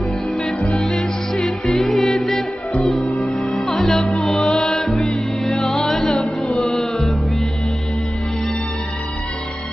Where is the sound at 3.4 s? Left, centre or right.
Centre.